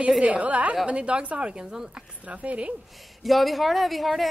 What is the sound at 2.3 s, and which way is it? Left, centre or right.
Speech, right.